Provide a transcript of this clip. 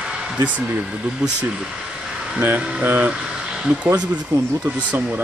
Desse livro, do Bushido, né? No Código de Conduta do Samurai.